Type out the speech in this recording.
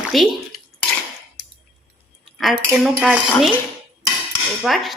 আর কোনো কাজ নেই। এবার।